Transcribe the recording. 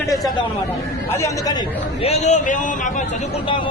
చేద్దాం అనమాట. అది అందుకని లేదు మేము మాకు చదువుకుంటాము.